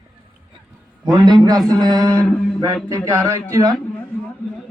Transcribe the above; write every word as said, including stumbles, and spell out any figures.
বোল্ডিং রাসেলের ব্যাট থেকে আরো একটি রান।